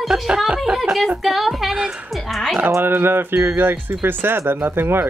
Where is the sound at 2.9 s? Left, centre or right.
Right.